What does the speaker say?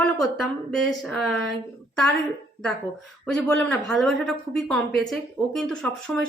Follow করতাম বেশ। তার দেখো ওই যে বললাম না, ভালোবাসাটা খুবই কম পেয়েছে। ও কিন্তু সবসময়।